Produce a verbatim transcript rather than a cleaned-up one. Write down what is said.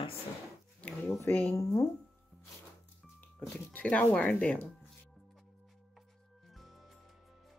Aí eu venho, eu tenho que tirar o ar dela.